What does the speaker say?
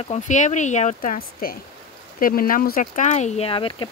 Con fiebre y ya ahorita terminamos de acá y ya a ver qué.